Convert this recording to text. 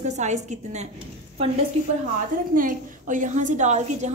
का साइज़ कितना है। फंडस के ऊपर हाथ रखना है और यहाँ से डाल के जहाँ।